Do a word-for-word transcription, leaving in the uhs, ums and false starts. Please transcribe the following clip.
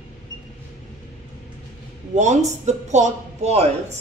Once the pot boils,